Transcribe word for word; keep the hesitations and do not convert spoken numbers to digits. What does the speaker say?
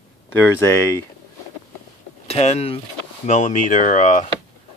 There's a ten millimeter uh,